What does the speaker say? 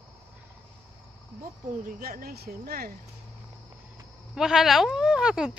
Bo pung riga nai se na. Bo hala o hakung.